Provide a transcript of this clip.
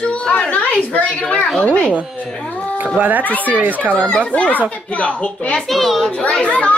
Oh, nice. Where are you going to wear them? Oh. Wow, that's a serious coloring book. Oh, it's a He got hooked on basketball. That's right.